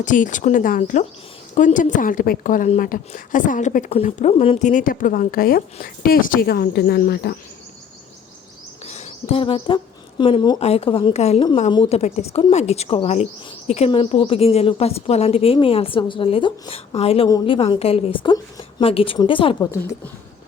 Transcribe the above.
చీల్చుకున్న దాంట్లో కొంచెం సాల్ట్ పెట్టుకోవాలన్నమాట. ఆ సాల్ట్ పెట్టుకున్నప్పుడు మనం తినేటప్పుడు వంకాయ టేస్టీగా ఉంటుందన్నమాట. తర్వాత మనము ఆ యొక్క వంకాయలను మూత పెట్టేసుకొని మగ్గించుకోవాలి. ఇక్కడ మనం పోపు గింజలు, పసుపు అలాంటివి ఏమి వేయాల్సిన అవసరం లేదు. ఆయిల్లో ఓన్లీ వంకాయలు వేసుకొని మగ్గించుకుంటే సరిపోతుంది.